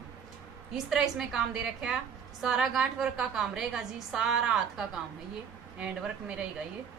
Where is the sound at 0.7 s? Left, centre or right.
Centre.